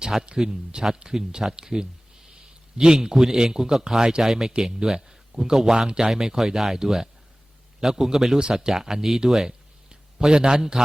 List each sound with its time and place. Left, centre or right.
0.0 s a man's voice: centre
8.4 s a man's voice: centre